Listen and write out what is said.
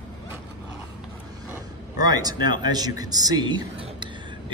All right, now as you can see,